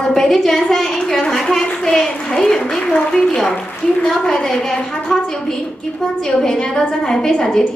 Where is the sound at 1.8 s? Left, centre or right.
Centre.